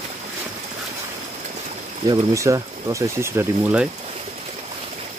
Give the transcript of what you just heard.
Ya pemirsa, prosesi sudah dimulai.